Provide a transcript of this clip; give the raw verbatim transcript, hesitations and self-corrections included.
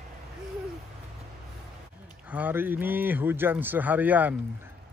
Hari ini hujan seharian.